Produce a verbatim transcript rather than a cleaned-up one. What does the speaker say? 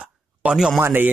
ɔne ɔmo ana yɛ.